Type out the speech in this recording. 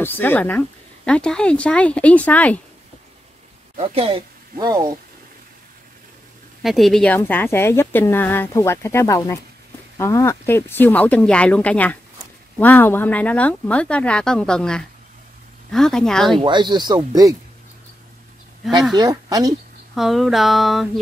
Rất là nắng. Đó, trái inside, inside. Okay, roll. Đây thì bây giờ ông xã sẽ giúp Trinh thu hoạch cái trái bầu này. Đó, cái siêu mẫu chân dài luôn cả nhà. Wow, mà hôm nay nó lớn, mới có ra có một tuần à. Đó cả nhà ơi. Why is it so big? Back here, honey? Hold on.